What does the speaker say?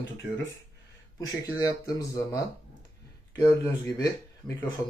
Tutuyoruz. Bu şekilde yaptığımız zaman gördüğünüz gibi mikrofon.